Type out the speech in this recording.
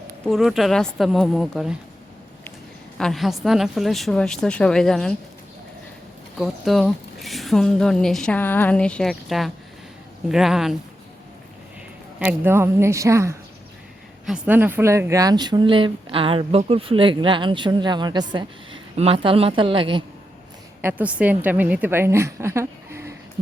পুরোটা রাস্তা মো মো করে। আর হাসনানা ফুলের সুবাস তো সবাই জানেন, কত সুন্দর নেশা নেশা একটা গ্রান, একদম নেশা। হাসনানা ফুলের গ্রান শুনলে আর বকুল ফুলের গ্রান শুনলে আমার কাছে মাতাল মাতাল লাগে, এত সেন্ট আমি নিতে পারি না।